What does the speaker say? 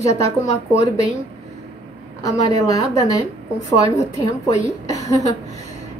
Já tá com uma cor bem amarelada, né? Conforme o tempo aí.